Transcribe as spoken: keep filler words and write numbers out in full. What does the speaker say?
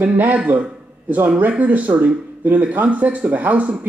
Nadler is on record asserting that in the context of a House impeachment.